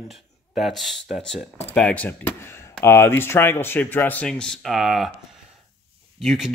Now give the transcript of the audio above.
That's it. Bag's empty. These triangle-shaped dressings, you can